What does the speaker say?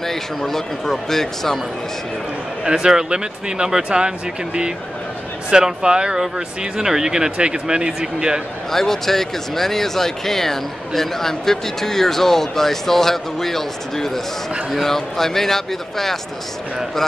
Nation, we're looking for a big summer this year. And is there a limit to the number of times you can be set on fire over a season, or are you going to take as many as you can get? I will take as many as I can, and I'm 52 years old, but I still have the wheels to do this. You know, I may not be the fastest, but